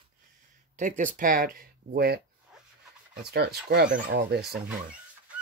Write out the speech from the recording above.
Take this pad wet and start scrubbing all this in here.